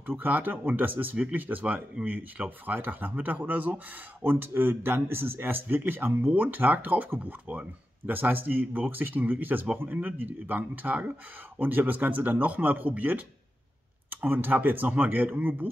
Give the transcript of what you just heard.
Kryptokarte und das ist wirklich, das war irgendwie, ich glaube, Freitagnachmittag oder so und dann ist es erst wirklich am Montag drauf gebucht worden. Das heißt, die berücksichtigen wirklich das Wochenende, die Bankentage, und ich habe das Ganze dann nochmal probiert und habe jetzt nochmal Geld umgebucht.